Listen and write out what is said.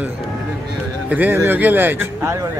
¿Que tiene miedo? ¿Qué le ha hecho?